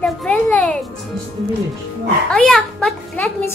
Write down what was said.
The village. It's the village. Oh yeah, but let me.